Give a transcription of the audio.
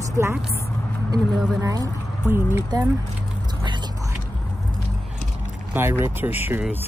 Flats in the middle of the night when you need them. That's what we're looking for. I ripped her shoes.